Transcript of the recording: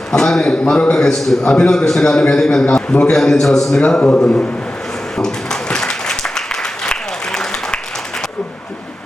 అలానే మరొక గెస్ట్ అభినవ్ కృష్ణ గారిని వేదిక మీద బొకే అందించవలసిందిగా కోరుతున్నాం.